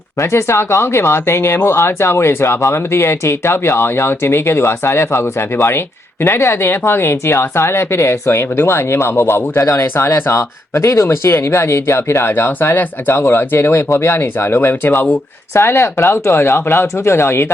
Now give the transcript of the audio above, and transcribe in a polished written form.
မန်ချက်စတာကောင်းကင်မှာတိမ်ငယ်မှုအားကျမှုတွေဆိုတာဘာမှမသိတဲ့အထိတောက်ပြောင်အောင်ရောင်တင်ပေးခဲ့သူကဆာလက်ဖာဂူဆန်ဖြစ်ပါတယ်။ United အသင်းရဲ့ဖခင်ကြီးအောင်ဆာလက်ဖြစ်တယ်ဆိုရင်ဘယ်သူမှညင်းမှာမဟုတ်ပါဘူး။ဒါကြောင့်လည်းဆာလက်ဆောင်မသိသူမရှိတဲ့နည်းပြကြီးတယောက်ဖြစ်တာကြောင့်ဆာလက်အကြောင်းကိုတော့အကျယ်တဝင့်ဖော်ပြနေစရာလိုမယ်မထင်ပါဘူး။ဆာလက်ဘလောက်တော်ကြောင့်ဘလောက်ထူးချွန်ကြောင့်ရေး